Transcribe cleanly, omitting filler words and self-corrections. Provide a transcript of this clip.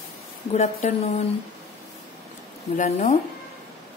Good afternoon मुलांनो.